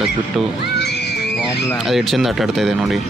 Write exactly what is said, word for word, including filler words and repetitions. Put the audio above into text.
ಬಿಟ್ಟು ಅದು ಎಷ್ಟು ಚಂದ ಆಟ ಆಡ್ತಾ ಇದೆ ನೋಡಿ.